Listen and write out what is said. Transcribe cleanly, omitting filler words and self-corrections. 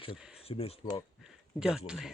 Семейство Дятли.